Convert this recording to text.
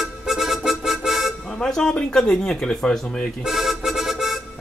Mas é uma brincadeirinha que ele faz no meio aqui.